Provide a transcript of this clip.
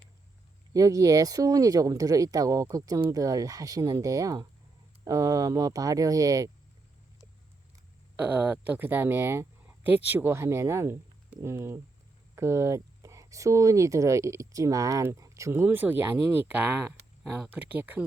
여기에 수은이 조금 들어있다고 걱정들 하시는데요. 뭐 발효액, 또 그 다음에 데치고 하면은 그 수은이 들어있지만 중금속이 아니니까 그렇게 큰.